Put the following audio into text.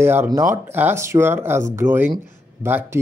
They are not as sure as growing bacteria.